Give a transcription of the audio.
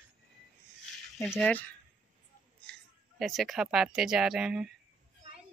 इधर ऐसे खपाते जा रहे हैं।